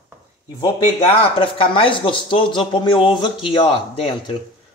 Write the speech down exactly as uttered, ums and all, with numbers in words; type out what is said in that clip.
E vou pegar, pra ficar mais gostoso, vou pôr meu ovo aqui, ó, dentro.